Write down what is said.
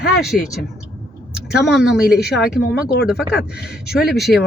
Her şey için. Tam anlamıyla işe hakim olmak orada. Fakat şöyle bir şey var.